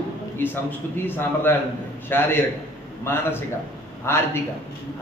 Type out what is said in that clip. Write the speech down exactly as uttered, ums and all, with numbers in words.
ఈ సంస్కృతి సాంప్రదాయాలు ఉంటాయి. శారీరక, మానసిక, ఆర్థిక.